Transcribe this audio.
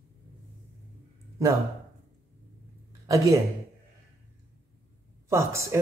Now, again, FOX,